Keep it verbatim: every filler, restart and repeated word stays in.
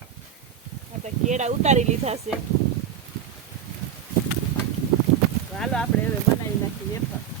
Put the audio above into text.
આપણે કેળા ઉતારી લીધા છે. તો હાલો, આપણે હવે બનાવી નાખી વેફર.